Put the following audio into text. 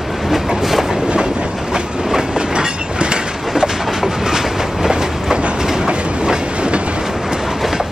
(no speech)